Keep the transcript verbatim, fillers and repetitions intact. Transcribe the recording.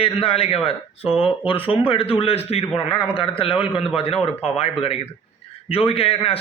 இருந்தால் வேலைக்கு ஆகாது. ஸோ ஒரு சொம்பை எடுத்து உள்ளே வச்சு தூக்கிட்டு போனோம்னா நமக்கு அடுத்த லெவலுக்கு வந்து பார்த்தீங்கன்னா ஒரு ப- வாய்ப்பு கிடைக்குது. ஜோவிகா ஏற்கனவே.